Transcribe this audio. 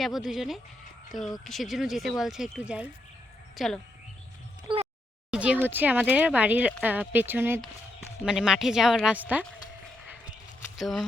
যাবো দুজনে। তো কিসের জন্য যেতে বলছে একটু যাই, চলো। এই যে হচ্ছে আমাদের বাড়ির পেছনে মানে মাঠে যাওয়ার রাস্তা। তো।